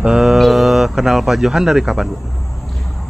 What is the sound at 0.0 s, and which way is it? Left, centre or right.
Mantra, centre.